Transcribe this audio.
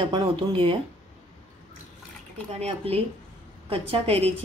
आपण ओतून घेऊया. या ठिकाणी आपली कच्च्या कैरीची.